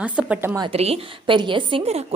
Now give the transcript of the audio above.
ஆசைப்பட்ட மாதிரி பெரிய சிங்கரா.